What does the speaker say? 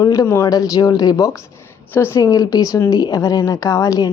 Old model jewellery box. So single piece ఉంది, ఎవరైనా కావాలి.